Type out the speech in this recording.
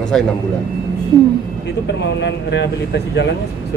Selesai 6 bulan. Itu permohonan rehabilitasi jalannya.